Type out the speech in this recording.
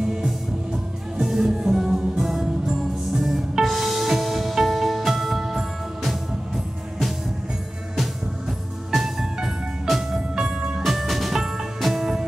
Beautiful monster.